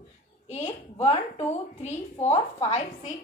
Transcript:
1 1 2 3 4 5 6।